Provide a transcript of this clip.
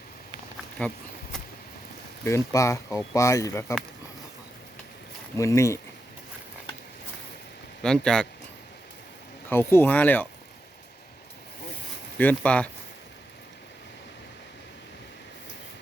ครับ เดินป่าเขาป่าอีกแล้วครับ มื้อนี้ หลังจาก เขาคู่หาแล้ว เดินป่า